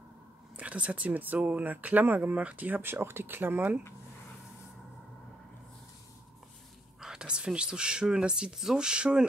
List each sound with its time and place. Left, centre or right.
0.6 s speech: centre
7.0 s speech: centre